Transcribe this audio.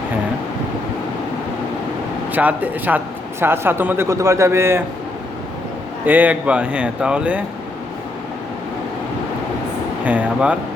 হ্যাঁ, 7 7 7-এর মধ্যে কতবার যাবে? একবার। হ্যাঁ, তাহলে হ্যাঁ, আবার।